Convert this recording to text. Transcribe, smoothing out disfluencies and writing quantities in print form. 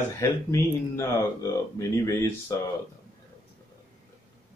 Helped me in many ways.